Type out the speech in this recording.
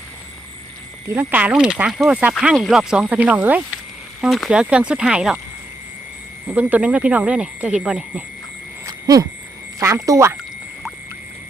ตีลังกาลงนี่ซะโทรศัพท์พังอีกรอบสองซะพี่น้องเอ้ย ยังเหลือเครื่องสุดท้ายแล้ว เบิ่งตัวหนึงแล้วพี่น้องเด้อนี่เจ้าเห็นบ่นี่นี่ สามตัว